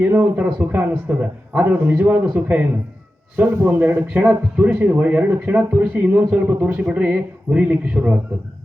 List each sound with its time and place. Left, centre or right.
0.0 s a man's voice: right